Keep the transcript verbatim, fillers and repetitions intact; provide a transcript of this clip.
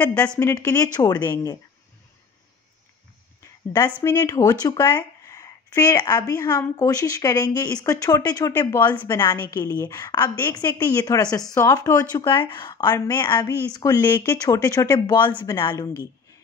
दस मिनट के लिए छोड़ देंगे। दस मिनट हो चुका है। फिर अभी हम कोशिश करेंगे इसको छोटे छोटे बॉल्स बनाने के लिए। आप देख सकते हैं ये थोड़ा सा सॉफ्ट हो चुका है और मैं अभी इसको लेके छोटे छोटे बॉल्स बना लूँगी।